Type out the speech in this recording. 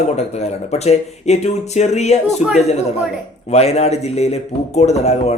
കോട്ടത്തകായലാണ്. പക്ഷേ ഏറ്റവും ചെറിയ ശുദ്ധജല തടാകം വയനാട് ജില്ലയിലെ പൂക്കോട് തടാകമാണ്.